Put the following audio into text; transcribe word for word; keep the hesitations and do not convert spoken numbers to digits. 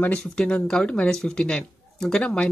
Minus fifty nine కాబట్టి minus fifty nine, ఓకేనా.